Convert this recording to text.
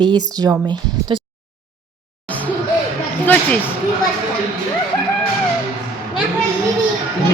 বেশ জমে। তো কি করছিস?